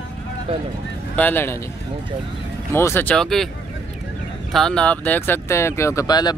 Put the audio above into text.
पहले है जी, मुंह से चौकी। थन आप देख सकते हैं क्योंकि पहले।